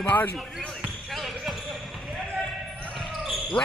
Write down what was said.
Behind you.